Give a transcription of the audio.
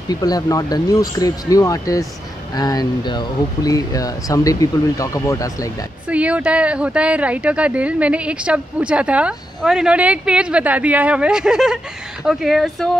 People have not done new scripts, new artists, and hopefully someday people will talk about us like that. So ये होता है writer का दिल। मैंने एक शब्द पूछा था और इन्होंने एक पेज बता दिया है हमें। Okay, so.